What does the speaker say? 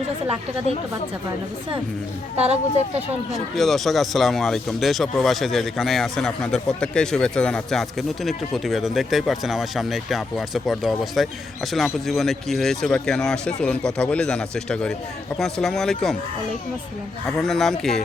আছে লাখ টাকা দিয়ে একটা বাচ্চা পায় না, বুঝছেন? তারা বুঝে একটা সন্তান। প্রিয় দর্শক, আসসালামু আলাইকুম। দেশ ও প্রবাসে যে যেখানে আছেন আপনাদের প্রত্যেককেই শুভেচ্ছা জানাচ্ছে। আজকে নতুন একটি প্রতিবেদন দেখতেই পারছেন, আমার সামনে একটি আপু আসছে পর্দা অবস্থায়। আসলে আপুর জীবনে কি হয়েছে বা কেন আসছে, চলুন কথা বলে জানার চেষ্টা করি। আপু আসসালামু আলাইকুম। ওয়ালাইকুম আসসালাম। আপনার নাম কি?